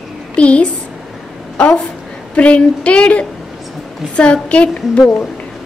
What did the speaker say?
Piece of printed circuit board.